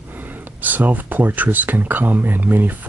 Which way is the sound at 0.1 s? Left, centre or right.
Right.